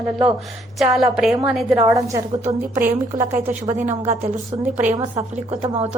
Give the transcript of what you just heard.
చాలా ప్రేమ అనేది రావడం జరుగుతుంది. ప్రేమికులకైతే శుభదినంగా తెలుస్తుంది. ప్రేమ సఫలీకృతం అవుతుంది.